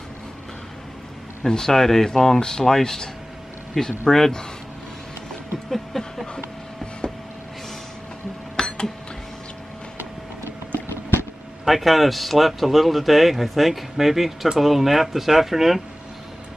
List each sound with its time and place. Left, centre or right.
1.5 s a man's voice: centre
5.7 s a sound: centre
6.3 s vehicle: left
8.5 s cash register: left
11.6 s a man's voice: centre